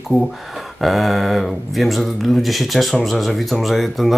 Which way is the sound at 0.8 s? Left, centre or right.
Centre.